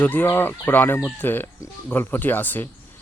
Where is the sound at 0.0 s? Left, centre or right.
Left.